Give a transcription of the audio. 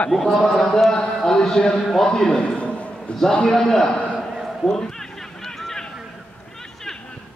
Muqobilada Alisher Odilov. Zaxirada.